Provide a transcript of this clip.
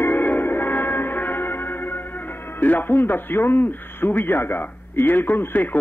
La Fundación Zubillaga y el Consejo